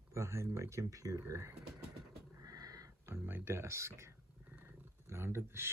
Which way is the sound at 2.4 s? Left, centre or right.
Right.